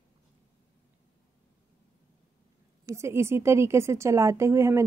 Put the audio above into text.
इसे इसी तरीके से चलाते हुए हमें